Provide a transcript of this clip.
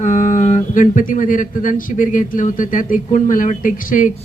गणपतीमध्ये रक्तदान शिबिर घेतलं होतं. त्यात एकूण मला वाटतं 100.